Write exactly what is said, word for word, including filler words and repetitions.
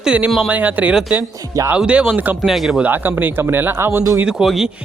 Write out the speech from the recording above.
ನಿಮ್ಮ ಮನೆ ಹತ್ರ ಇರುತ್ತೆ. ಯಾವುದೇ ಒಂದು ಕಂಪ್ನಿ ಆಗಿರ್ಬೋದು, ಆ ಕಂಪ್ನಿ ಈ ಕಂಪ್ನಿ ಅಲ್ಲ, ಆ ಒಂದು ಇದಕ್ಕೆ ಹೋಗಿ.